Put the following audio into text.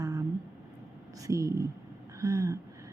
3 4 5